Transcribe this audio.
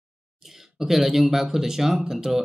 OK ឥឡូវយើងបើក Photoshop Control។